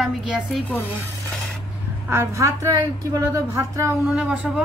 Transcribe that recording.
আমি গ্যাসেই করব। আর ভাতটা কি বলতো, ভাতটা উনুনে বসাবো।